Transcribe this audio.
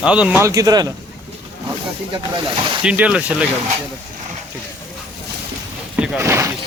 अजून माल किती राहिला? तीन टेलर शिल्लक आहे अजून. ठीक आहे. 1030.